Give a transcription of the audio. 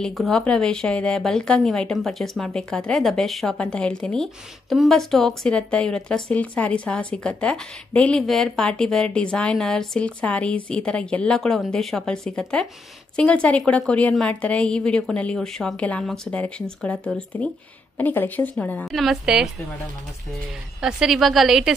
ಇಲ್ಲಿ ಗೃಹ ಪ್ರವೇಶ ಇದೆ. ಬಲ್ಕಾಗಿ ನೀವು ಐಟಮ್ ಪರ್ಚೇಸ್ ಮಾಡಬೇಕಾದ್ರೆ the best shop ಅಂತ ಹೇಳ್ತೀನಿ. ತುಂಬ ಸ್ಟಾಕ್ಸ್ ಇರುತ್ತೆ ಇವ್ರ ಹತ್ರ. ಸಿಲ್ಕ್ ಸ್ಯಾರಿ ಸಹ ಸಿಗುತ್ತೆ. Daily wear, party wear, designer silk sarees ಈ ಥರ ಎಲ್ಲ ಕೂಡ ಒಂದೇ ಶಾಪಲ್ಲಿ ಸಿಗುತ್ತೆ. ಸಿಂಗಲ್ ಸ್ಯಾರಿ ಕೂಡ ಕೊರಿಯರ್ ಮಾಡ್ತಾರೆ. ಈ ವಿಡಿಯೋ ಕೊನಲ್ಲಿ ಇವ್ರ ಶಾಪ್ಗೆ ಲ್ಯಾಂಡ್ಮಾರ್ಕ್ಸ್, ಡೈರೆಕ್ಷನ್ಸ್ ಕೂಡ ತೋರಿಸ್ತೀನಿ. ಬನ್ನಿ, ಕಲೆಕ್ಷನ್ಸ್ ನೋಡೋಣ. ನಮಸ್ತೆ. ನಮಸ್ತೆ ಮೇಡಮ್, ನಮಸ್ತೆ. ಸರ್, ಇವಾಗ ಲೇಟೆಸ್ಟ್.